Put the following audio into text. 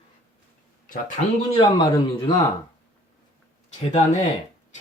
자, 단군이란 말은 민준아, 재단에